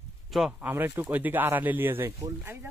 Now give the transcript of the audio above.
চ আমরা একটু ওইদিকে আড়ালে নিয়ে যাই।